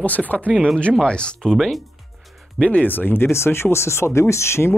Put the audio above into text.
Você ficar treinando demais, tudo bem? Beleza, interessante que você só deu estímulo.